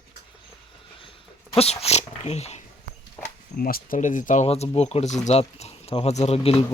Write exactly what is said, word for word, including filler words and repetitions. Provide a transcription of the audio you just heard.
हस. मस्त तवाच बोकडची जात, तवाच रगेल.